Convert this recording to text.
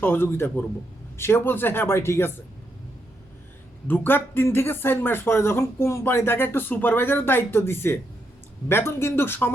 সহযোগিতা করব। সেও বলছে হ্যাঁ ভাই ঠিক আছে। ঢুকার 3 থেকে 4 মাস পরে যখন কোম্পানি তাকে একটা সুপারভাইজারের দায়িত্ব দিছে, বেতন কিন্তু সমান।